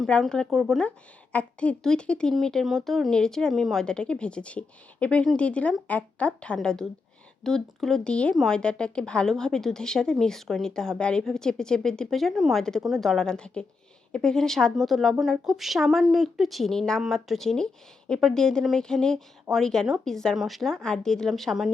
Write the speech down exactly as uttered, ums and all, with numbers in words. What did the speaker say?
Brown colour করবো না, এক থেকে দুই থেকে তিন মিনিটের মতো নেড়েচেড়ে আমি ময়দাটাকে ভেজেছি। এরপর এখানে দিয়ে দিলাম এক কাপ ঠান্ডা দুধ। দুধগুলো দিয়ে ময়দাটাকে ভালোভাবে দুধের সাথে মিক্স করে নিতে হবে, আর এভাবে চেপে চেপে দিবে যেন ময়দাতে কোনো দলা না থাকে। এরপর এখানে স্বাদ মতো লবণ আর খুব সামান্য একটু চিনি, নামমাত্র চিনি। এরপর দিয়ে দিলাম এখানে অরিগ্যানো পিৎজার মশলা, আর দিয়ে দিলাম সামান্য।